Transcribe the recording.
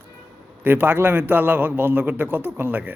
তো এই পাগলামি তো আল্লাহ পাক বন্ধ করতে কতক্ষণ লাগে?